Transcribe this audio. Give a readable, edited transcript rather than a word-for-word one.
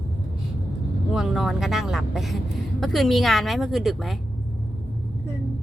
ง่วงนอนก็นั่งหลับไป เมื่อคืนมีงานไหมเมื่อคืนดึกไหม คืน